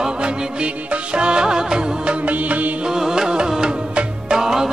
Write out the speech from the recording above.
पावन दीक्षा भूमि हो।